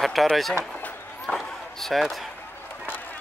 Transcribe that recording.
खट्टा रहेछ सायद।